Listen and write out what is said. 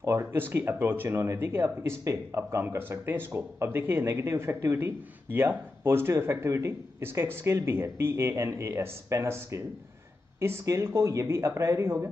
और उसकी अप्रोच इन्होंने दी कि आप इस पे आप काम कर सकते हैं इसको। अब देखिए नेगेटिव इफेक्टिविटी या पॉजिटिव इफेक्टिविटी, इसका एक स्केल भी है PANAS, पैनस स्केल। इस स्केल को ये भी अप्रायरी हो गया।